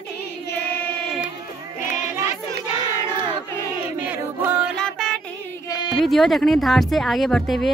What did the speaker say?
अभी दियो दखनी धार से आगे बढ़ते हुए।